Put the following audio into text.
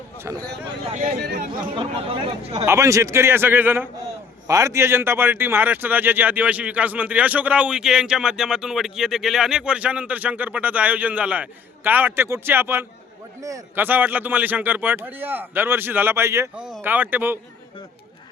छान. आपण शेतकरी आहे सगळेजण. भारतीय जनता पार्टी महाराष्ट्र राज्याचे आदिवासी विकास मंत्री अशोकराव उईके यांच्या माध्यमातून वडकी येथे गेल्या अनेक वर्षानंतर शंकरपटाचं आयोजन झालं आहे. काय वाटते, कुठचे आपण? कसा वाटला तुम्हाला शंकरपट? दरवर्षी झाला पाहिजे. का वाटते भाऊ?